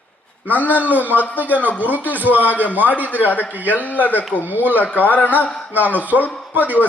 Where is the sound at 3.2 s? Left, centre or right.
Left.